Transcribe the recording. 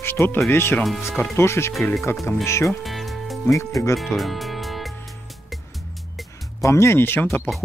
Что-то вечером с картошечкой или как там еще мы их приготовим. По мне они чем-то похожи.